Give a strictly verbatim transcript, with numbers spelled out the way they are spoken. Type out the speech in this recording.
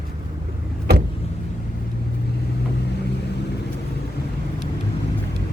(no speech)